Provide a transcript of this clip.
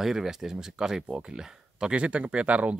Hirveästi esimerkiksi kasipuokille. Toki sitten kun pidetään.